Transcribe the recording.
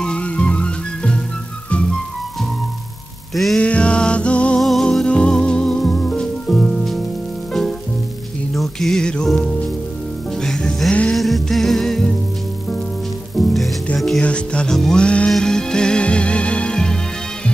Te adoro y no quiero perderte desde aquí hasta la muerte.